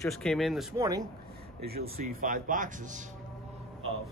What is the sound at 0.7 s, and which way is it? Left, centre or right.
Speech, centre.